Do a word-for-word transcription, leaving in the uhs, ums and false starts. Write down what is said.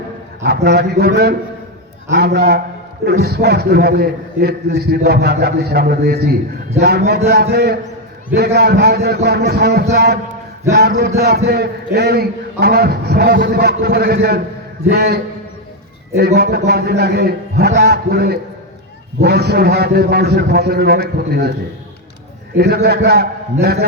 আপনারা কি করবেন? আমরা স্পষ্টভাবে একত্রিশটি দফা জাতির সামনে দিয়েছি, যার মধ্যে আছে বেকার ভাইদের কর্মসংস্থান, যার মধ্যে আছে এই আমার সভাপতি বক্তব্য রেখেছেন যে এই গত কয়েকদিন আগে হঠাৎ করে বর্ষণ হওয়াতে মানুষের ফসলের অনেক ক্ষতি হয়েছে। এটা তো একটা।